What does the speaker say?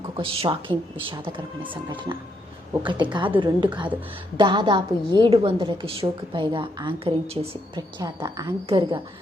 ఇంకొక షాకింగ్ విషాదకరమైన సంఘటన. ఒకటి కాదు, రెండు కాదు, దాదాపు 700కి షోకి పైగా యాంకరింగ్ చేసి ప్రఖ్యాత యాంకర్గా.